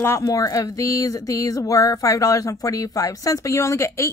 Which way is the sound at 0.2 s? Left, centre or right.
Left.